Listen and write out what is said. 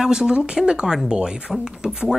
I was a little kindergarten boy from before.